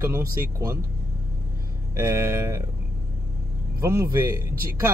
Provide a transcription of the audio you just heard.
Eu não sei quando. Vamos ver. Cara,